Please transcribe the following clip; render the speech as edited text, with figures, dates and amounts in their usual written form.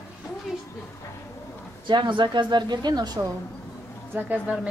Жаңы заказдар келген, ошол заказдар.